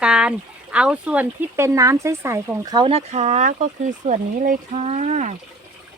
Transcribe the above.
การเอาส่วนที่เป็นน้ำใสๆของเขานะคะ ก็คือส่วนนี้เลยค่ะ